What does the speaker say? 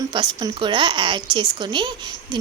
పసుపుని కూడా యాడ్ చేసుకొని.